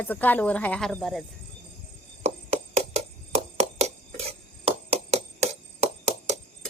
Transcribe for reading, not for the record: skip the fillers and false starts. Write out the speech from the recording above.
कालवर आहे हरभऱ्याचं.